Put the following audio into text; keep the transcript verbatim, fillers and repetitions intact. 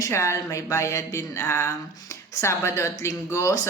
May bayad din ang Sabado at Linggo. So,